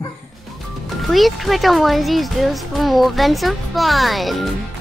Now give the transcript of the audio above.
Please click on one of these videos for more events of fun.